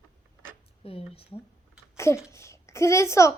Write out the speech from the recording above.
그래서? 그래서.